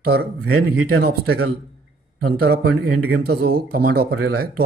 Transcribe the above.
तर when hit and obstacle नंतर आपण एंड गेमचा जो कमांड वापरलेला आहे तो.